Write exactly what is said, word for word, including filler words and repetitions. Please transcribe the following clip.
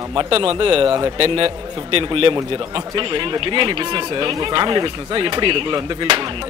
Mutton வந்து அந்த டென்னு ஃபிஃப்டீனுக்குள்ளேயே முடிஞ்சிடும். சரி, இந்த பிரியாணி பிஸ்னஸ் உங்கள் ஃபேமிலி பிஸ்னஸாக எப்படி இதுக்குள்ளே வந்து ஃபீல் பண்ணுவீங்க?